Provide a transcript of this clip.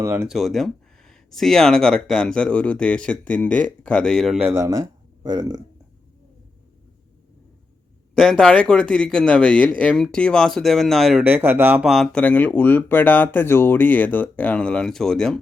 എന്നുള്ളതാണ് ചോദ്യം. സി ആണ് കറക്റ്റ് ആൻസർ. ഒരു ദേശത്തിന്റെ കഥയിലുള്ളതാണ് വരുന്നത്. Then താഴെ കൊടുത്തിരിക്കുന്നവയിൽ MT Vasudevan നായരുടെ കഥാപാത്രങ്ങൾ ഉൾപ്പെടാത്ത ജോഡി ഏത് ആണെന്നുള്ളതാണ് ചോദ്യം.